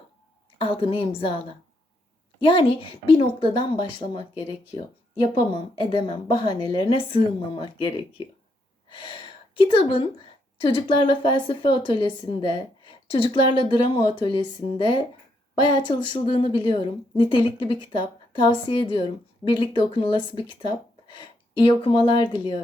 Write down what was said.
Altını imzala. Yani bir noktadan başlamak gerekiyor. Yapamam, edemem bahanelerine sığınmamak gerekiyor. Kitabın Çocuklarla Felsefe Atölyesi'nde, Çocuklarla Drama Atölyesi'nde bayağı çalışıldığını biliyorum. Nitelikli bir kitap, tavsiye ediyorum. Birlikte okunulası bir kitap. İyi okumalar diliyorum.